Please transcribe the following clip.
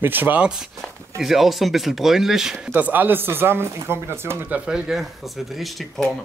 Mit Schwarz ist ja auch so ein bisschen bräunlich. Das alles zusammen in Kombination mit der Felge, das wird richtig Porno.